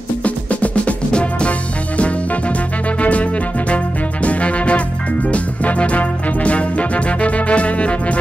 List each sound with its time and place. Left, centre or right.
0.2 s music: left